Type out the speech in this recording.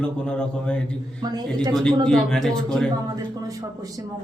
কোনো রকমে এদিক মানে এটা কি কোনো ওদিক দিয়ে ম্যানেজ করে। দপ্তর কিংবা আমাদের কোনো পশ্চিমবঙ্গ।